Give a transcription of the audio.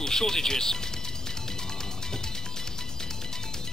Shortages. Come on.